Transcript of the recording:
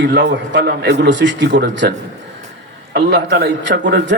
লৌহ, কলম এগুলো সৃষ্টি করেছেন। আল্লাহ তাআলা ইচ্ছা করেছেন।